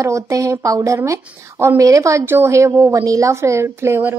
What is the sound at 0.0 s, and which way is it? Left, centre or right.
A woman's voice, right.